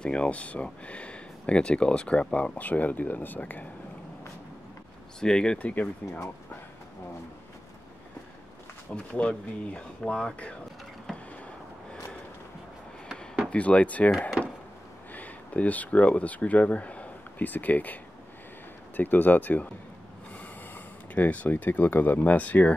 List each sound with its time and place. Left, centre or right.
0.0 s speech: left
5.2 s speech: centre
8.9 s speech: left
13.5 s speech: left
15.1 s speech: left
18.9 s speech: left